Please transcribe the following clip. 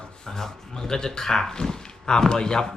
นะครับ มันก็จะขาดตามรอยยับ